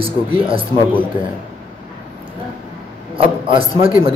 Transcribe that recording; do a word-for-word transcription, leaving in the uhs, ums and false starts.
जिसको कि अस्थमा बोलते हैं। अब अस्थमा के मरीज।